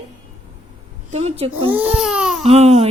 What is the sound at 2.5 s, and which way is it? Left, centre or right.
Speech, right.